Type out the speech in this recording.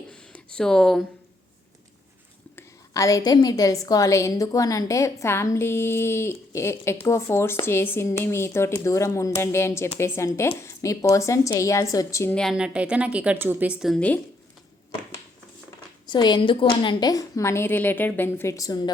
So అదైతే మీరు తెలుసుకోవాలి. ఎందుకు అని అంటే ఫ్యామిలీ ఎక్కువ ఫోర్స్ చేసింది మీతోటి దూరం ఉండండి అని చెప్పేసి అంటే మీ పర్సన్ చేయాల్సి వచ్చింది అన్నట్టయితే నాకు ఇక్కడ చూపిస్తుంది. సో ఎందుకు అని అంటే money related benefits ఉండవు.